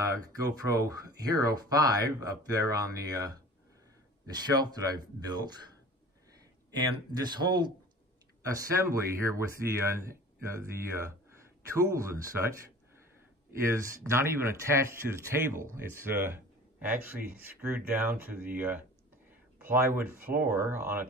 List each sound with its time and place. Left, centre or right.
0.0 s speech: centre
6.7 s speech: centre
13.5 s speech: centre